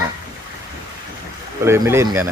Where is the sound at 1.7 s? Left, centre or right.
Centre.